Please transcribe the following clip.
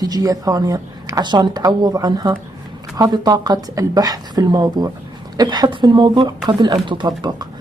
استراتيجية ثانية عشان تعوض عنها. هذه طاقة البحث في الموضوع. ابحث في الموضوع قبل أن تطبق.